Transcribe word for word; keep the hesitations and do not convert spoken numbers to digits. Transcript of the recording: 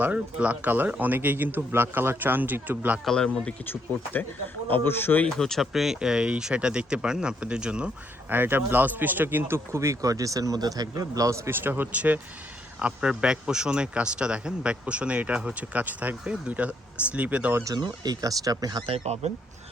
Black colour, অনেকেই কিন্তু black colour চান যে একটু ব্ল্যাক কালারের মধ্যে কিছু পরতে, অবশ্যই হচ্ছে আপনি এই শাড়িটা দেখতে পারেন আপনাদের জন্য। আর এটা ব্লাউজ পিসটা কিন্তু খুবই গর্জিয়াসের মধ্যে থাকবে। ব্লাউজ পিসটা হচ্ছে আপনার ব্যাক পোর্শনের কাজটা দেখেন, ব্যাক পোর্শনে এটা হচ্ছে কাজ থাকবে, দুইটা স্লিপে দেওয়ার জন্য এই কাজটা আপনি হাতায় পাবেন।